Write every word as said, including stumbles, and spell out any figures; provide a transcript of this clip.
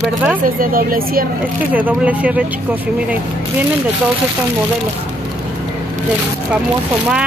¿Verdad? Este es de doble cierre. Este es de doble cierre, chicos. Y miren, vienen de todos estos modelos. Del famoso